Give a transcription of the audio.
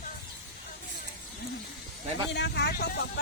ไหนบ้าง นี่นะคะช่องป๊อป